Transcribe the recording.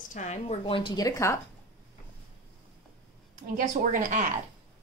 This time we're going to get a cup, and guess what we're going to add?